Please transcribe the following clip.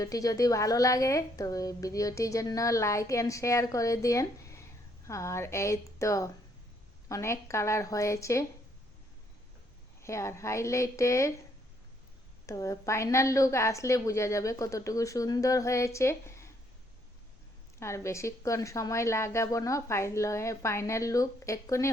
ভিডিওটি যদি ভালো লাগে তো ভিডিওটির জন্য like and share করে দিন। আর এই তো অনেক কালার হয়েছে হেয়ার হাইলাইটের। তো ফাইনাল লুক আসলে বোঝা যাবে কতটুকু সুন্দর হয়েছে। আর বেশিক্ষণ সময় লাগাবো না, ফাইনাল লুক এক্ষুনি।